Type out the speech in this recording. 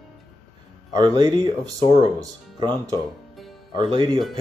Our Lady of Sorrows, Pronto. Our Lady of